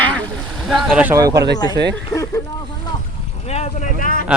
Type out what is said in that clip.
এরা সবাই উপরে দেখতেছে।